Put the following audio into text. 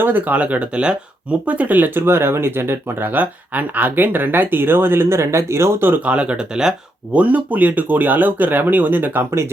காலகட்டத்தில் 38 லட்ச ரூபாய் ரெவன்யூ ஜென்ரேட் பண்ணுறாங்க. அண்ட் அகைன் 2020லேருந்து 2021 காலகட்டத்தில் 1.8 கோடி அளவுக்கு ரெவன்யூ வந்து இந்த கம்பெனி.